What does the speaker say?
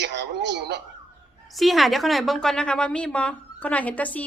5 มันมีอยู่เนาะ 45 เดี๋ยวข้าน้อยเบิ่งก่อนนะคะ ว่ามีบ่ ข้าน้อยเห็นแต่